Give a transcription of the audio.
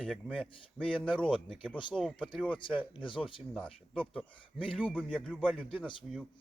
Як ми є народники, бо слово патріот — це не зовсім наше. Тобто ми любимо, як люба людина, свою.